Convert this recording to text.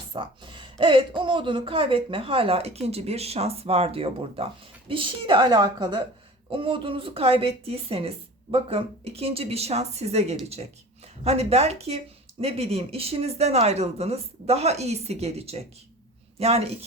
Evet, umudunu kaybetme, hala ikinci bir şans var diyor burada. Bir şeyle alakalı umudunuzu kaybettiyseniz bakın ikinci bir şans size gelecek. Hani belki ne bileyim işinizden ayrıldınız, daha iyisi gelecek. Yani.